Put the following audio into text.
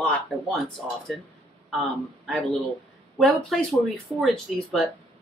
Lot at once often. I have a little, we have a place where we forage these, but